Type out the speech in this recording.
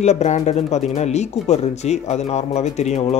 இல்லை பிராண்டடுன்னு பார்த்தீங்கன்னா லீ கூப்பர் இருந்துச்சு. அது நார்மலாகவே தெரியும் எவ்வளோ.